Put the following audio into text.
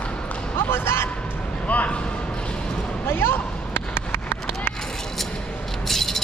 Almost done. Come on. Layo.